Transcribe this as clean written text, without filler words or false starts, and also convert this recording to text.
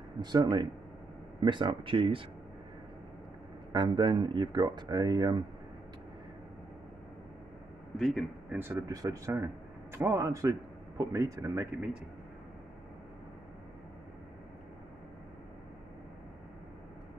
And certainly miss out the cheese, and then you've got a vegan instead of just vegetarian. Well, actually put meat in and make it meaty.